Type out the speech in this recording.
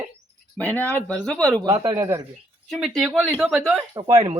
મહિને આવે તો ભરજો બરોબર. 3000 રૂપિયા. શું મેં ટેકો લીધો બધો? તો કોઈ નહીં.